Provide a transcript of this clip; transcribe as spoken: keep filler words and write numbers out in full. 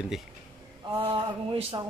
Ah, akong wish sa akong.